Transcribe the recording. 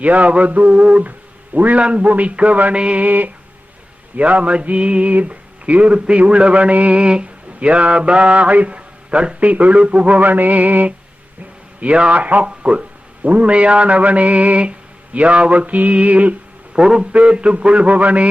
யா வதூத் உள்ளன்பு மிக்கவனே, யா மஜீத் கீர்த்தியுள்ளவனே, யா பாஇஸ் தட்டி எழுப்புபவனே, யா ஹக் உண்மையானவனே, யா வக்கீல் பொறுப்பேற்றுக் கொள்பவனே.